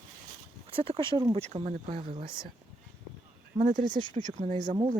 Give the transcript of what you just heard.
Оце така шарумбочка в мене появилася. У мене 30 штучок на неї замовлення.